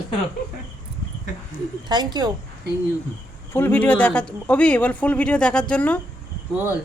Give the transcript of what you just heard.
Thank you. Thank you. Full video দেখা, অভি বল, full video দেখার জন্য। বল।